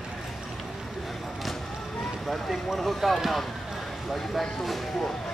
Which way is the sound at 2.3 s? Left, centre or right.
Centre.